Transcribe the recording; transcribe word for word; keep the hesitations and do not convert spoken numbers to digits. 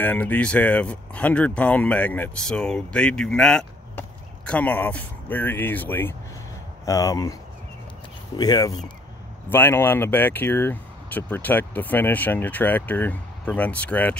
And these have hundred pound magnets, so they do not come off very easily. Um, we have vinyl on the back here to protect the finish on your tractor, prevent scratch.